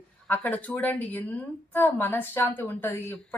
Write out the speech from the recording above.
అక్కడ చూడండి ఎంత మనశ్శాంతి ఉంటది.